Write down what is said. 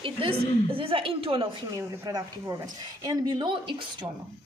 These are internal female reproductive organs, and below external.